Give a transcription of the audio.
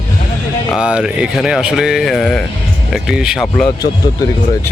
আর এখানে আসলে একটি শাপলা চত্বর তৈরি করা হয়েছে।